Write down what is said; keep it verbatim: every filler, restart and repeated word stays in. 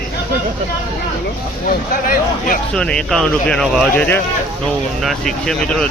એકસો ને એકાવન રૂપિયાનો ભાવ છે. નવું નાસિક છે મિત્રો.